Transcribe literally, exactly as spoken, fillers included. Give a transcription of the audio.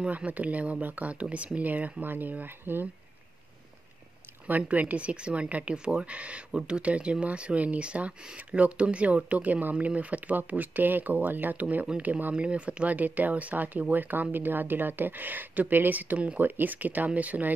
रहमतुल्लाहि व बरकातुहू। बिस्मिल्लाहिर्रहमानिर्रहीम। एक सौ छब्बीस, एक सौ चौंतीस, उर्दू तर्जुमा सूरह निसा। लोग तुमसे औरतों के मामले में फ़तवा पूछते हैं, कहो अल्लाह तुम्हें उनके मामले में फ़तवा देता है और साथ ही वो अहकाम भी याद दिलाता है जो पहले से तुमको इस किताब में सुनाए।